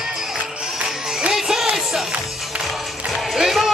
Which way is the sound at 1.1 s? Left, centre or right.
Centre.